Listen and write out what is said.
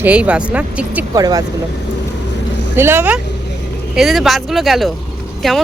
সেই বাস না, চিকচিক করে বাসগুলো। নীলা বাবা, এই যে বাসগুলো গেল, কেমন?